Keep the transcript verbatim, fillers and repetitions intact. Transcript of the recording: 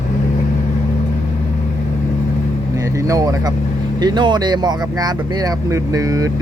เนี่ยฮีโน่นะครับฮีโน่เนี่ยเหมาะกับงานแบบนี้นะครับหนืดหนืด